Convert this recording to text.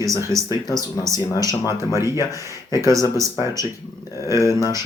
Захистить нас. У нас є наша Мати Марія, яка забезпечить наше.